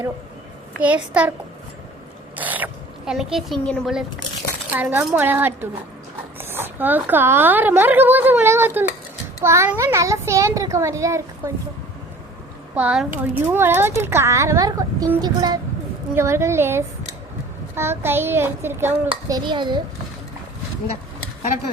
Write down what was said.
டேஸ்ட்டாக இருக்கும். எனக்கே சிங்கணும் போல இருக்கு. பாருங்க, மிளகாத்தூள். காரமாக இருக்க போது மிளகாத்தூள். பாருங்க, நல்லா சேர்ந்து இருக்க மாதிரி தான் இருக்கு கொஞ்சம். பாருங்க, ஐயோ, மிளகாத்தூள் காரமாக இருக்கும், திங்கக்கூடாது. இங்கே பாருங்க, லேஸ் கையில் அடிச்சிருக்கேன், உங்களுக்கு தெரியாது. இந்த கரெக்டாக.